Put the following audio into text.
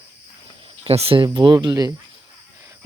কাছে বললে।